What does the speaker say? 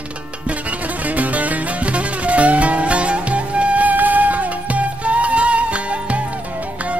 (no speech)